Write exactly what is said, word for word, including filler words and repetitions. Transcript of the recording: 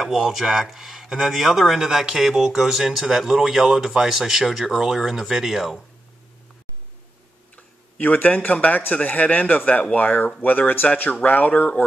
Wall jack, and then the other end of that cable goes into that little yellow device I showed you earlier in the video. You would then come back to the head end of that wire, whether it's at your router or